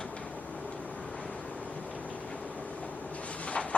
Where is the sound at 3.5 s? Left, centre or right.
Left.